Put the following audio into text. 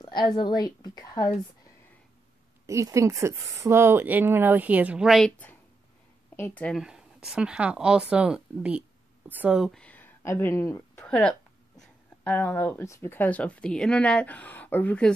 As of late because he thinks it's slow, and you know he is right. And somehow also so I've been put up, I don't know if it's because of the internet or because